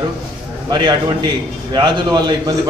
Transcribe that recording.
మరి అటువంటి వ్యాధుల వల్ల ఇబ్బంది.